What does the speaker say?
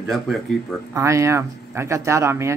Definitely a keeper. I am. I got that on me.